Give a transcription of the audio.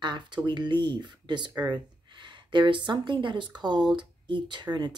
After we leave this earth. There is something that is called eternity.